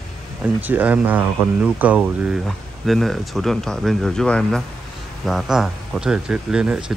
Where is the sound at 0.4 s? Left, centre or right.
Centre.